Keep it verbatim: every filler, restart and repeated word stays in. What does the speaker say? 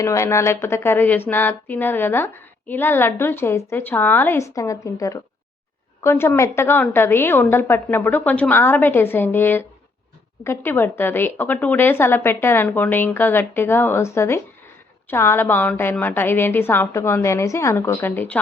అయినా లేకపోతే కర్రీ చేసినా తినరు కదా, ఇలా లడ్డూలు చేస్తే చాలా ఇష్టంగా తింటారు. కొంచెం మెత్తగా ఉంటుంది ఉండలు పట్టినప్పుడు కొంచెం ఆరబెట్టేసేయండి, గట్టి పడుతుంది. ఒక టూ డేస్ అలా పెట్టారనుకోండి ఇంకా గట్టిగా వస్తుంది, చాలా బాగుంటాయి అన్నమాట. ఇదేంటి సాఫ్ట్గా ఉంది అనేసి అనుకోకండి.